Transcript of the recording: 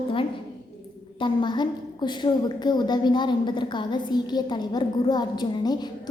தன் மகன் குஸ்ருவுக்கு உதவினார் என்பதற்காக சீக்கிய தலைவர் குரு அர்ஜுனனை.